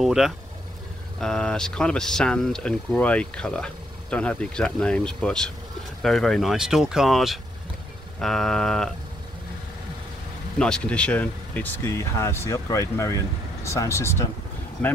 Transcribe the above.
Order. It's kind of a sand and grey colour. Don't have the exact names, but very, very nice. Door card, nice condition. It has the upgrade Merrion sound system.